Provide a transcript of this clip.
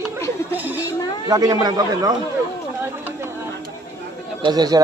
Gaganyan mo lang to, gano'n? Kasi.